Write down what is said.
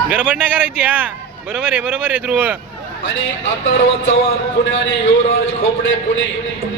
गडबड नाही करायची. हा, बरोबर आहे, बरोबर आहे ध्रुव. आणि अथर्व चव्हाण पुणे आणि युवराज खोपडे पुणे.